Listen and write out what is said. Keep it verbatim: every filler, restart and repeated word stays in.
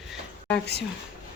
Так, все.